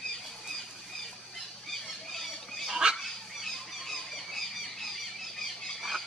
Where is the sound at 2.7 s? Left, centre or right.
Centre.